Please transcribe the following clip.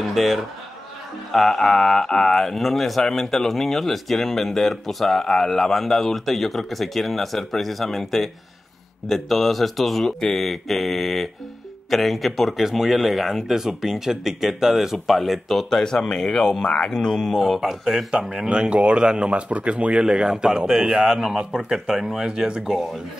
Vender no necesariamente a los niños, les quieren vender pues a la banda adulta, y yo creo que se quieren hacer precisamente de todos estos que creen que porque es muy elegante su pinche etiqueta de su paletota, esa Mega o Magnum o... Aparte también... No engordan nomás porque es muy elegante. no, pues. Aparte Ya, nomás porque trae nuez ya es gold.